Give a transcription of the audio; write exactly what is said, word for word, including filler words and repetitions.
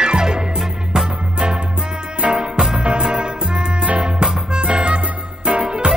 (no speech)